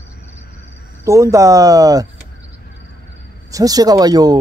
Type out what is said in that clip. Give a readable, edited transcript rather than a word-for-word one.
또 온다. 철새가 와요.